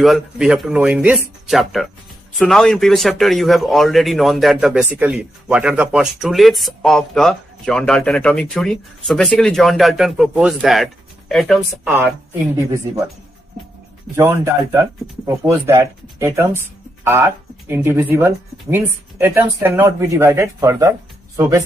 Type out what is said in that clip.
We have to know in this chapter. So now in previous chapter you have already known that the basically what are the postulates of the John Dalton atomic theory. So basically John Dalton proposed that atoms are indivisible. John Dalton proposed that atoms are indivisible, means atoms cannot be divided further. So basically